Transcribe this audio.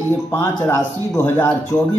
ये 5 राशि 2024।